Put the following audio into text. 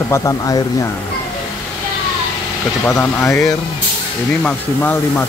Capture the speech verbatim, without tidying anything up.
Kecepatan airnya. Kecepatan air ini maksimal lima.